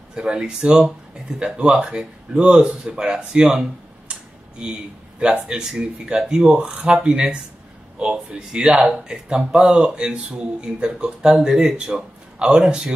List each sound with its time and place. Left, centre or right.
0.1 s speech: centre
4.1 s a sound: centre
5.2 s speech: centre